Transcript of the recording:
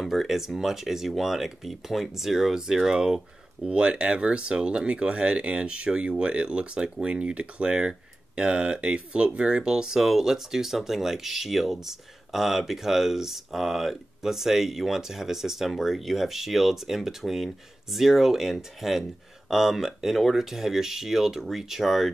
Number as much as you want. It could be 0.00 whatever. So let me go ahead and show you what it looks like when you declare a float variable. So let's do something like shields, because let's say you want to have a system where you have shields in between 0 and 10. In order to have your shield recharge